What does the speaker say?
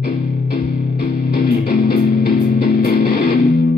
(no speech)